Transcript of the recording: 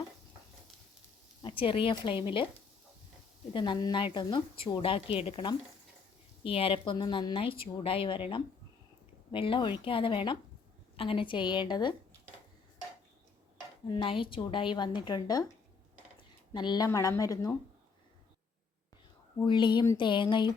ആ ചെറിയ ഫ്ലെയിമിൽ ഇത് നന്നായിട്ടൊന്ന് ചൂടാക്കിയെടുക്കണം. ഈ അരപ്പൊന്ന് നന്നായി ചൂടായി വരണം. വെള്ളം ഒഴിക്കാതെ വേണം അങ്ങനെ ചെയ്യേണ്ടത്. നന്നായി ചൂടായി വന്നിട്ടുണ്ട്. നല്ല മണം വരുന്നു. ഉള്ളിയും തേങ്ങയും.